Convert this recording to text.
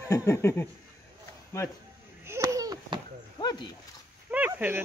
მოდი. მოდი. მოიფერე.